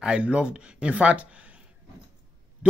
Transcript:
I loved, in fact,